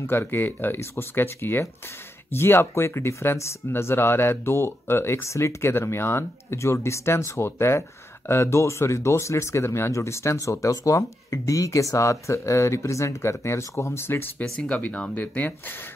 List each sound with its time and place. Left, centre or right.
0.0 s speech: left
14.4 s speech: centre